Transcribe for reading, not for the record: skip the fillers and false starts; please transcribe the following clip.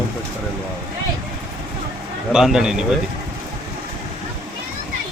કરેલું આવે. બાંધણીની બધી.